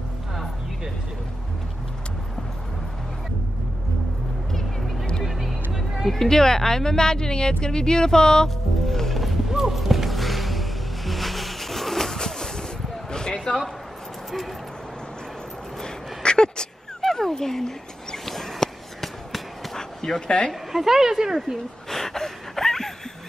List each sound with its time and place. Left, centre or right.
4.5 s music: centre
5.2 s music: centre
6.1 s speech: centre
8.8 s music: centre
9.6 s music: centre
13.1 s a sound: left
15.8 s a sound: left
17.0 s a sound: centre
19.8 s dog: left
20.2 s speech: left
20.7 s speech: centre
21.8 s a sound: centre